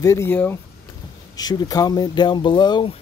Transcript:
Video, shoot a comment down below.